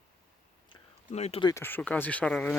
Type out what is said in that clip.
No i tutaj też przy okazji szara.